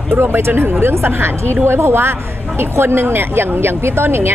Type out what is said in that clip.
รวมไปจนถึงเรื่องสถานที่ด้วย เพราะว่าอีกคนนึงเนี่ยอย่างพี่ต้นอย่างเงี้ย